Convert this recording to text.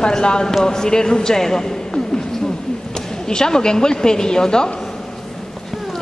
Parlato di Re Ruggero. Diciamo che in quel periodo.